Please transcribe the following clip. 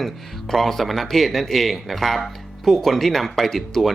ครองสมณเพศนั่นเองนะครับ ผู้คนที่นำไปติดตัว